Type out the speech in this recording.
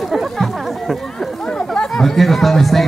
Vaquero también está.